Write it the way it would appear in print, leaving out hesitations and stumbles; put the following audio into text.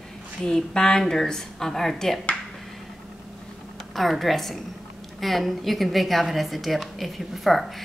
The binders of our dip, our dressing. And you can think of it as a dip if you prefer.